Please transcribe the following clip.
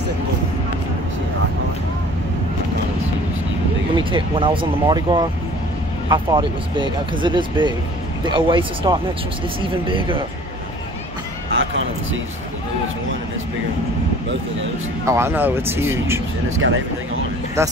Let me tell you, when I was on the Mardi Gras, I thought it was big, because it is big. The Oasis dock next to us is even bigger. Icon of the Seas is the newest one, and it's bigger than both of those. Oh, I know, it's huge. And it's got everything on it. That's